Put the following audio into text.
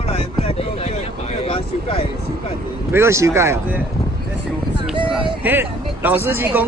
欲阁修改哦。彼老司机讲。